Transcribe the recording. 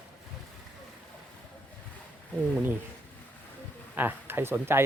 โอ้นี่ อ่ะ ใครสนใจ